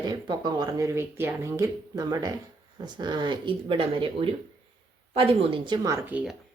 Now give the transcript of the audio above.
പൊക്കം കുറഞ്ഞൊരു വ്യക്തിയാണെങ്കിൽ നമ്മുടെ ഇവിടെ വരെ ഒരു 13 ഇഞ്ച് മാർക്ക് ചെയ്യുക.